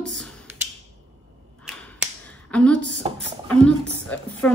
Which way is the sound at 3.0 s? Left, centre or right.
Centre.